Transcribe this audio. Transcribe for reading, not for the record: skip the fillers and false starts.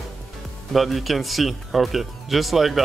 that you can see. Okay, just like that.